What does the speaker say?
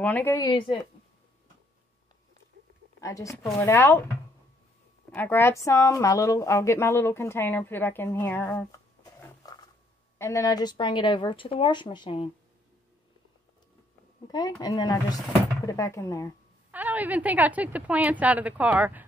I want to go use it, I just pull it out. I grab some, I'll get my little container, put it back in here, and then I just bring it over to the wash machine. Okay, and then I just put it back in there. I don't even think I took the plants out of the car.